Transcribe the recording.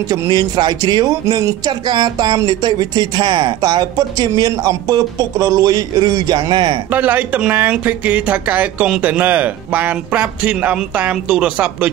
ជំនាញស្រាវជ្រាវនិងចាត់ការតាមនីតិវិធីថាតើពិតជាមានអំពើពុករលួយឬយ៉ាងណា។ ដោយឡែកតំណាងភាគីថៅកែកុងតឺន័របានប្រាប់ TNM តាមទូរស័ព្ទ។